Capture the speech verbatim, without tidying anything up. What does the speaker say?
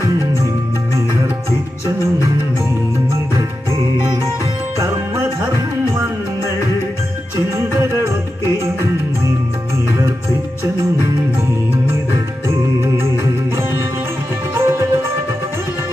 നിന്നിലർപ്പിച്ചെന്നും നീങ്ങിടട്ടെ. കർമ്മധർമ്മങ്ങൾ ചിന്തകളൊക്കെയും നിന്നിലർപ്പിച്ചെന്നും നീങ്ങിടട്ടെ.